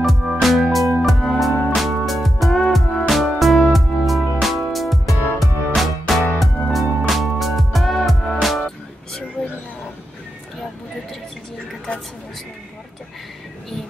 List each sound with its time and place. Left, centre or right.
0.0 s music: centre